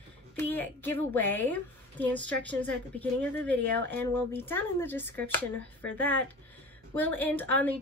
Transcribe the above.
The giveaway, the instructions are at the beginning of the video and will be down in the description for that. Will end on the